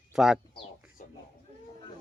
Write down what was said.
ฝาก